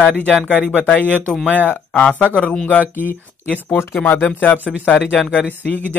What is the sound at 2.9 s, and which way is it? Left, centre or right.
Speech, left.